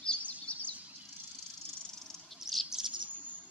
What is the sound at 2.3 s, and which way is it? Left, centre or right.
Bird, centre.